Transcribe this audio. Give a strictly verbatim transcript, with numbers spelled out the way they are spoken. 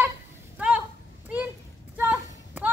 एक, दो, तीन, चार।